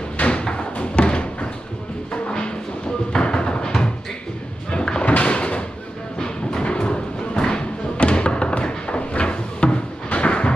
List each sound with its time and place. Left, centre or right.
0.3 s thump: left
3.1 s music: left
4.6 s a sound: left
5.2 s door: left
6.1 s a sound: left
10.1 s vehicle: left